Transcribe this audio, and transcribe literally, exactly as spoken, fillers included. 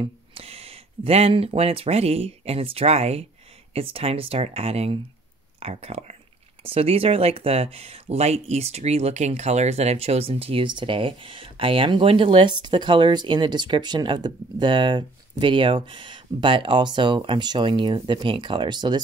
Then when it's ready and it's dry, it's time to start adding our color. So these are like the light Eastery looking colors that I've chosen to use today. I am going to list the colors in the description of the, the video, but also I'm showing you the paint colors. So this